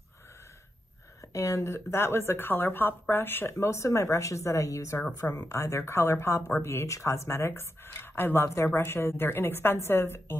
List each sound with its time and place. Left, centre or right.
1.3 s speech: left
5.4 s speech: left